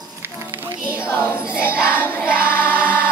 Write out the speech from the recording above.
Tichonce tam hrál.